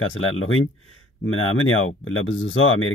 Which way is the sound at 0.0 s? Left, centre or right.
Left.